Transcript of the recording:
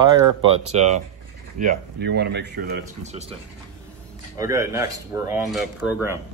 Higher, but yeah, you want to make sure that it's consistent. Okay, next we're on the program.